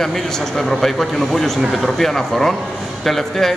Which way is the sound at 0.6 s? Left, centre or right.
Centre.